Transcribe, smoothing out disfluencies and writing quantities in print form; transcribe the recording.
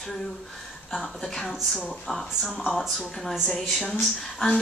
Through the council, some arts organisations and